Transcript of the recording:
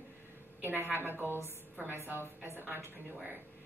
And I had my goals for myself as an entrepreneur.